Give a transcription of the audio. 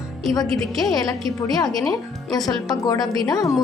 ಇವಾಗ ಇದಕ್ಕೆ ಏಲಕ್ಕಿ ಪುಡಿ ಹಾಗೆಯೇ ಸ್ವಲ್ಪ ಗೋಡಂಬಿನ.